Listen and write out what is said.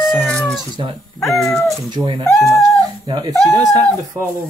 means she's not really enjoying that too much. Now, if she does happen to fall over